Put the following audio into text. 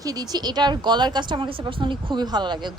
দেখিয়ে দিচ্ছি। এটার গলার কাজটা আমার কাছে পার্সোনালি খুবই ভালো লাগে।